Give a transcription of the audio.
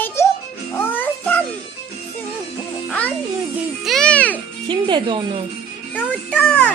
Olsam anne dedi. Kim dedi onu? Doktor.